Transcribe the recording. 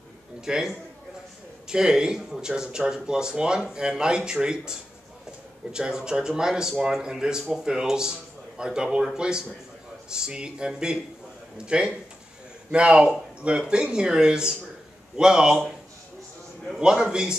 Okay? K, which has a charge of +1, and nitrate, which has a charge of -1, and this fulfills our double replacement, C and B. Okay? Now, the thing here is, well, one of these